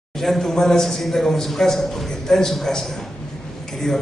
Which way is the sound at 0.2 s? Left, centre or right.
Centre.